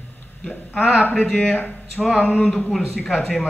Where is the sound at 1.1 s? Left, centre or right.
Centre.